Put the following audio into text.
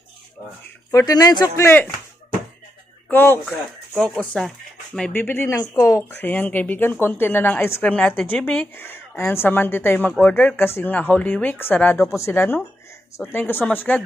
49 sukli. Coke. Coke usa. May bibili ng Coke. Ayan, kaibigan, konti na lang ice cream ni Ate GB. And sa Monday tayo mag-order kasi nga Holy Week, sarado po sila, no? So, thank you so much, God.